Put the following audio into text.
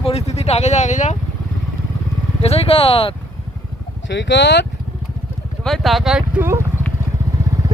পরিস্থিতিটা আগে যা, আগে যা। এ সৈকত, সৈকত ভাই তাকা একটু।